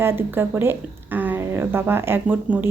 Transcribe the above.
দুগ্গা করে, আর বাবা এক মুঠ মুড়ি।